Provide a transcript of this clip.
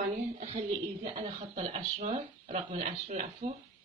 اخلي ايدي على خط 10، رقم 10 العفو.